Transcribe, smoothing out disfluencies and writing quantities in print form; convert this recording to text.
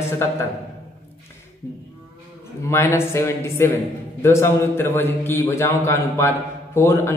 77 -77। दो समरूप त्रिभुज की भुजाओं का अनुपात 4।